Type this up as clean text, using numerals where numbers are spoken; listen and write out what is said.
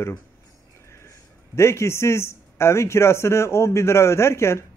De ki siz evin kirasını 10 bin lira öderken.